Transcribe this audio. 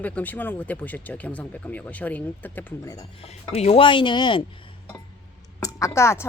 백금 심어놓은 거 그때 보셨죠? 경성백금 요거 셔링 특대 품분에다. 그리고 요 아이는 아까 참.